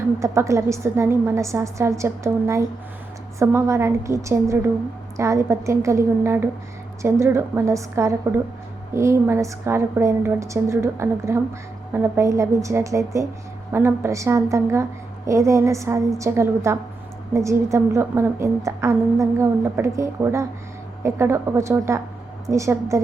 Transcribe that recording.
తప్పక లభిస్తుందని మన శాస్త్రాలు చెప్తూ ఉన్నాయి. సోమవారానికి చంద్రుడు ఆధిపత్యం కలిగి ఉన్నాడు. చంద్రుడు మనస్కారకుడు. ఈ మనస్కారకుడైనటువంటి చంద్రుడు అనుగ్రహం మనపై లభించినట్లయితే మనం ప్రశాంతంగా ఏదైనా సాధించగలుగుతాం. మన జీవితంలో మనం ఎంత ఆనందంగా ఉన్నప్పటికీ కూడా ఎక్కడో ఒక చోట నిశ్శబ్ద.